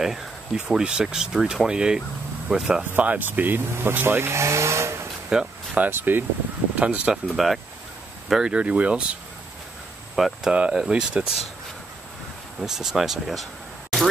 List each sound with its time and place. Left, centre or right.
0.7 s speech: centre
3.0 s speech: right
5.3 s speech: centre
5.8 s speech: right
6.8 s speech: right
7.3 s speech: centre
8.3 s speech: centre
10.1 s speech: centre
10.5 s speech: centre
12.5 s speech: centre